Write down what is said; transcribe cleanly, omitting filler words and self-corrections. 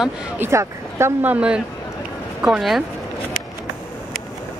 I tak, tam mamy konie.